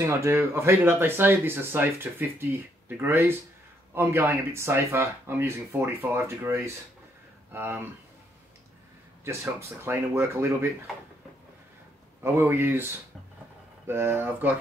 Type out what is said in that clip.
Thing I do, I've heated up, they say this is safe to 50 degrees. I'm going a bit safer, I'm using 45 degrees. Just helps the cleaner work a little bit. I will use I've got